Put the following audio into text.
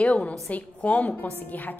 Eu não sei como consegui hackear.